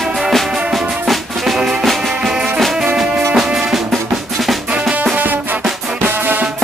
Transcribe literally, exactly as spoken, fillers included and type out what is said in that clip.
(no speech)